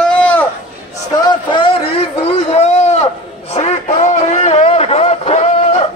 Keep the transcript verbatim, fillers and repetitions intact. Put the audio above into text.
Σταθερή δουλειά ζητάει η εργατιά.